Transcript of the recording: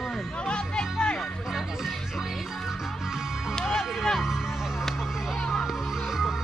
Noel, take first. Noel, 2 up.